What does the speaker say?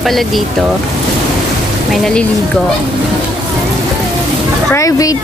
Pala dito, may naliligo. Private.